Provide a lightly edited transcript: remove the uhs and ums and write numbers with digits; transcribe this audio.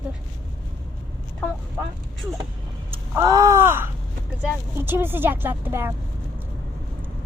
Dur. Tamam. Aa! Güzel mi? İçimi sıcaklattı ben.